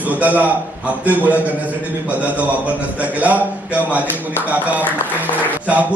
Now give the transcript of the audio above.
स्वतःला हप्ते गोळा करण्यासाठी मी पदाचा वापर नसता केला किंवा माझे कोणी काका पुतणे शहापूर.